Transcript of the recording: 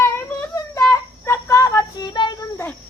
무슨 달? 낮과 같이 밝은 달.